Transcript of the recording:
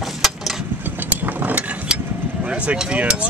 We're going to take the